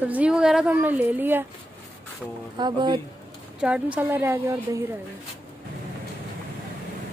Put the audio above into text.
सब्ज़ी वगैरह तो हमने ले लिया, अब चाट मसाला रह गया और दही रह गया।